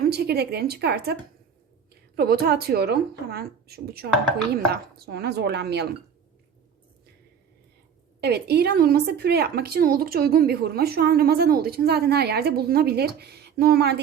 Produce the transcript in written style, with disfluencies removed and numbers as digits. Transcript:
Çekirdeklerini çıkartıp robota atıyorum. Hemen şu bıçağımı koyayım da sonra zorlanmayalım. Evet, İran hurması püre yapmak için oldukça uygun bir hurma. Şu an Ramazan olduğu için zaten her yerde bulunabilir. Normalde